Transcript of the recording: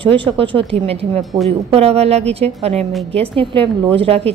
જોઈ શકો છો, ધીમે ધીમે પૂરી ઉપર આવવા લાગી છે અને મેં ગેસની ફ્લેમ લો જ રાખી.